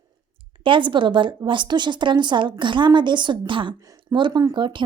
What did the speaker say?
त्याचबरोबर वास्तुशास्त्रानुसार घरामध्ये सुद्धा मोरपंख.